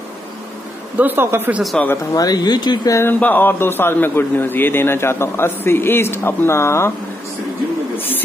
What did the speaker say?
दोस्तों आपका फिर से स्वागत है हमारे YouTube channel पर। और दोस्तों आज मैं गुड न्यूज़ ये देना चाहता हूँ, 80 ईस्ट अपना।